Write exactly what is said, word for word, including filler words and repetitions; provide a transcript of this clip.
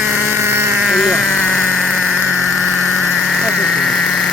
Olha.